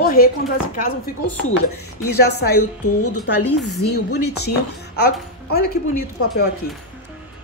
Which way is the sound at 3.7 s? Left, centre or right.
Left.